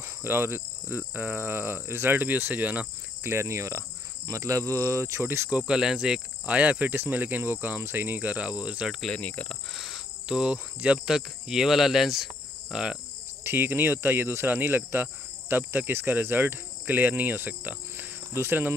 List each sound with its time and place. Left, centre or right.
0.2 s speech: right
3.3 s speech: right
4.3 s cricket: right
5.5 s cricket: centre
6.4 s speech: right
7.8 s cricket: right
9.1 s cricket: left
9.8 s cricket: centre
10.2 s cricket: centre
13.4 s speech: right
18.3 s speech: right